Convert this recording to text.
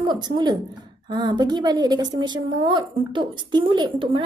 Mode semula. Ha, pergi balik dekat stimulation mode untuk stimulate, untuk.